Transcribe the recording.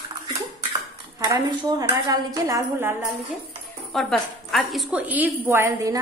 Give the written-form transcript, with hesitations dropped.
ठीक है। हरा मिर्च हो हरा डाल लीजिए, लाल हो लाल डाल लीजिए। और बस अब इसको एक बॉयल देना।